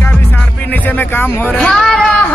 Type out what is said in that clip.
अभी सारपी नीचे में काम हो रहा है।